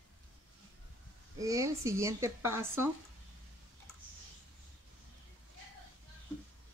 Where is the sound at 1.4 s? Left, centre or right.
Centre.